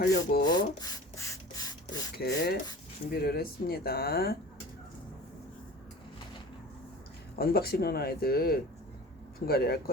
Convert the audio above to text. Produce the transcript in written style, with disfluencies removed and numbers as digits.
하려고 이렇게 준비를 했습니다. 언박싱한 아이들 분갈이 할 거예요.